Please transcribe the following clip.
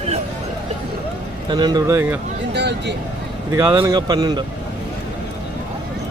12 కూడా ఇంకా. ఇది కాదని ఇంకా 12.